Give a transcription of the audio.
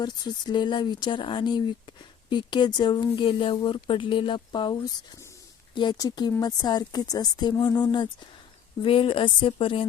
सुचलेला विचार आणि पिके जळून गेल्यावर पडलेला पाऊस याची किंमत सारखीच असते. म्हणूनच वेळ असेपर्यंत.